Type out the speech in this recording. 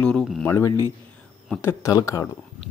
ಮಳವಳ್ಳಿ ಮತ್ತು ತಲಕಾಡು.